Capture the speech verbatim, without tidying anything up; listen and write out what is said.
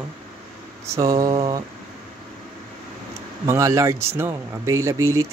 So mga large, no, availability.